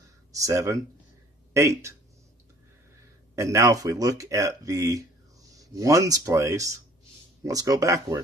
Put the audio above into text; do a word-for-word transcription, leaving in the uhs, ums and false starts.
seven, eight. And now if we look at the ones place, let's go backward.